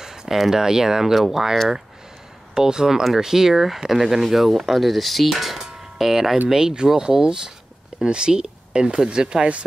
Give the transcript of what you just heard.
And yeah, I'm going to wire both of them under here, and they're going to go under the seat. And I may drill holes in the seat and put zip ties.